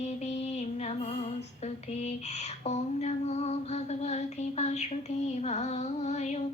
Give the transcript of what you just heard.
দেবীं নমস্তুতে। ওম নমো ভগবতে বাসুদেবায়।